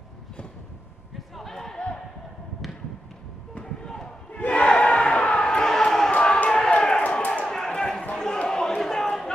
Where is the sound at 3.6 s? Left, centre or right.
Centre.